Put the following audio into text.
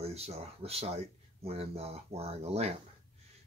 Always recite when wiring a lamp.